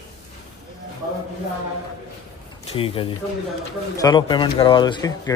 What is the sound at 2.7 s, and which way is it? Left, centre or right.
A man's voice, centre.